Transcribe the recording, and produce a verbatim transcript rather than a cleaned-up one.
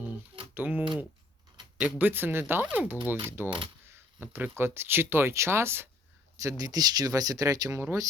Тому, якби це недавно було відео, наприклад, чи той час, це в дві тисячі двадцять третьому році.